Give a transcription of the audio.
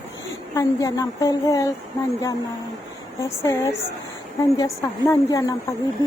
Nandyan ang PhilHealth, nandyan ang SS, nandyan ang Pag-ibig.